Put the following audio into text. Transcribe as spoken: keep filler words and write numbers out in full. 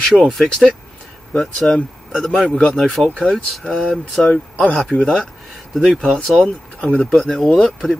Sean fixed it, but um, at the moment we've got no fault codes, um, so I'm happy with that. The new part's on. I'm gonna button it all up, put it